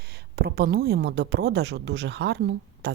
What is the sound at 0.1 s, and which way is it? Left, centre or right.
A woman's voice, right.